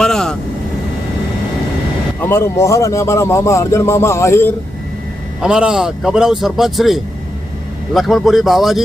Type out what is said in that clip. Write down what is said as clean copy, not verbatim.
અમારું મોહર અને અમારા મામા અર્જન મામા આહિર, અમારા કબરાઉ સરપંચ શ્રી લક્ષ્મણપુરી બાવાજી.